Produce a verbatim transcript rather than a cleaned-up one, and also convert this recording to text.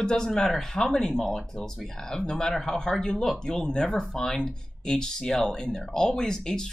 It doesn't matter how many molecules we have, no matter how hard you look, you'll never find H C L in there. Always H.